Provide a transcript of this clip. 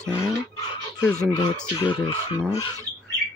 Çözündü hepsi, görüyorsunuz.